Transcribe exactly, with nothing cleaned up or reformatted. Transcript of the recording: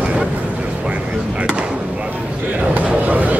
Just finally, I.